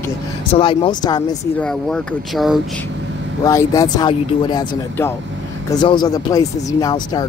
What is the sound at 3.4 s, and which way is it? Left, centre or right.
Speech, centre.